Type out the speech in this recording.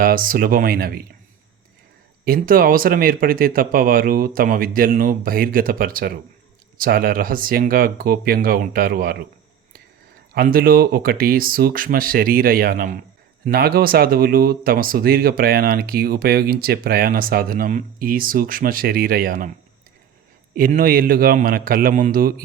సులభమైనవి. ఎంతో అవసరం ఏర్పడితే తప్ప వారు తమ విద్యలను బహిర్గతపరచరు. చాలా రహస్యంగా, గోప్యంగా ఉంటారు వారు. అందులో ఒకటి సూక్ష్మ శరీరయానం. నాగవ సాధువులు తమ సుదీర్ఘ ప్రయాణానికి ఉపయోగించే ప్రయాణ సాధనం ఈ సూక్ష్మ శరీరయానం. ఎన్నో ఏళ్లుగా మన కళ్ళ ముందు.